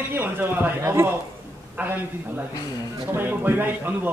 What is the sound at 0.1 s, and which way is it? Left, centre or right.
Speech, right.